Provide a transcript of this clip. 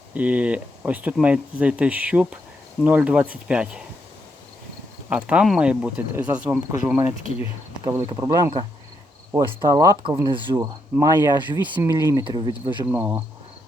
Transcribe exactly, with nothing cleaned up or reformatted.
І ось тут має зайти щуп нуль двадцять п'ять. А там має бути, зараз вам покажу, у мене такі, така велика проблемка. Ось та лапка внизу має аж вісім міліметрів від вижимного.